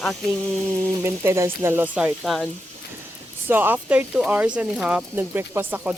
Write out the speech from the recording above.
Aking maintenance na losartan. So, after 2 hours and a half, nag-breakfast ako.